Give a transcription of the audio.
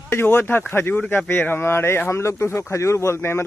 वो था खजूर का पेड़ हमारे, हम लोग तो उसको खजूर बोलते हैं।